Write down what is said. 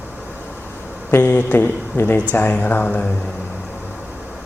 ปีติอยู่ในใจของเราเลย